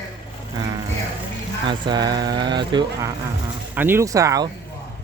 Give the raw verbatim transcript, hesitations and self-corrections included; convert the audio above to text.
อ่า อาสาธุอ่าอ่าอ่าอันนี้ลูกสาว